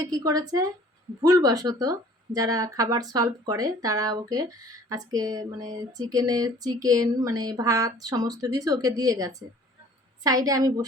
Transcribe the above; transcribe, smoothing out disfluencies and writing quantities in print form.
কি করেছে, ভুলবশত যারা খাবার সলভ করে তারা ওকে আজকে মানে চিকেন মানে ভাত সমস্ত কিছু ওকে দিয়ে গেছে। সাইডে আমি বসে।